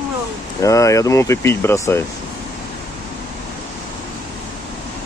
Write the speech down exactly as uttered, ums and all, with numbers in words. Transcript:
А, я думал, ты пить бросаешь.